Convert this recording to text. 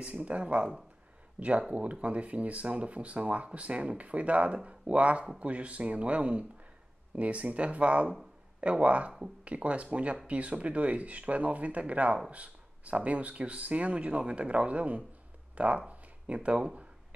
Intervalo. De acordo com a definição da função arcosseno que foi dada, o arco cujo seno é 1 nesse intervalo é o arco que corresponde a π sobre 2, isto é 90 graus. Sabemos que o seno de 90 graus é 1, tá? Então,